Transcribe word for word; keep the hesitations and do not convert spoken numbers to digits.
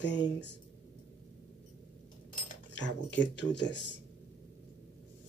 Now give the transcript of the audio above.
Things. I will get through this.